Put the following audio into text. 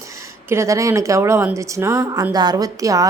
கிட்டத்தட்ட எனக்கு எவ்வளோ வந்துச்சுன்னா அந்த 66.